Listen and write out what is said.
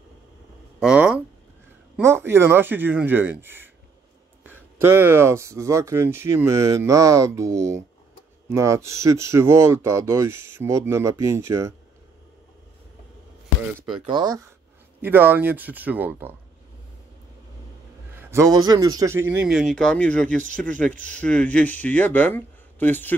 A? No, 11,99. Teraz zakręcimy na dół na 3,3 V, dość modne napięcie w ESP-kach. Idealnie 3,3 V. Zauważyłem już wcześniej innymi miernikami, że jak jest 3,31, to jest 3.